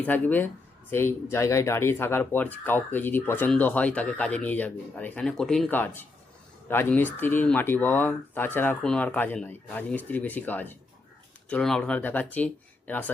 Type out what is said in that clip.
থাকবে। সেই জায়গায় দাঁড়িয়ে থাকার পর কাউকে যদি পছন্দ হয় তাকে কাজে নিয়ে যাবে। আর এখানে কঠিন কাজ, রাজমিস্ত্রি মাটি বাওয়া, তাছাড়া কোনো আর কাজ নাই, রাজমিস্ত্রি বেশি কাজ। চলুন আপনারা দেখাচ্ছি রাস্তা।